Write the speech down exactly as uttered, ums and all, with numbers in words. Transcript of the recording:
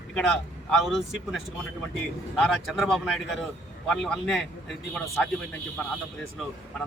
ఇక్కడ ఆ రోజు చీఫ్ మినిస్టర్గా ఉన్నటువంటి నారా చంద్రబాబు నాయుడు గారు వాళ్ళ వల్లనే ఇది కూడా సాధ్యమైందని చెప్పి మన ఆంధ్రప్రదేశ్లో మన.